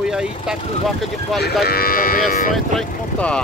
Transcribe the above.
E aí tá com vaca de qualidade também, é só entrar em contato.